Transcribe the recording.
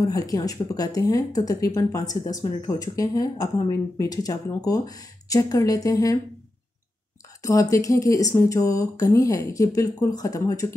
और हल्की आंच पे पकाते हैं। तो तकरीबन 5 से 10 मिनट हो चुके हैं। अब हम इन मीठे चावलों को चेक कर लेते हैं। तो आप देखें कि इसमें जो कनी है ये बिल्कुल ख़त्म हो चुकी।